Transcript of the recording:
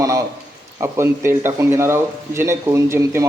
आपण तेल टाकून घेणार आहोत, जेणेकरून जेमतेम.